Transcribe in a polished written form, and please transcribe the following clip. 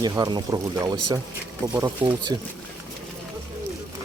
Гарно прогулялися по барахолці.